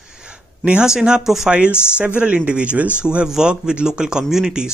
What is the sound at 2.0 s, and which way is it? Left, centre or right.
Speech, right.